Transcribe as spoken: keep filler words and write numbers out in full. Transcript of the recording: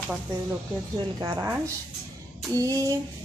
Parte de lo que es el garage. Y